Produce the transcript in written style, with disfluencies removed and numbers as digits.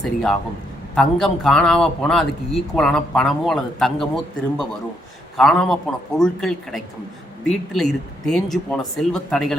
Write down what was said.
சரியாகும். தங்கம் காணாமல் போனால் அதுக்கு ஈக்குவலான பணமோ அல்லது தங்கமோ திரும்ப வரும். காணாமல் போன பொருட்கள் கிடைக்கும். வீட்டில் தேஞ்சு போன செல்வ தடைகள்.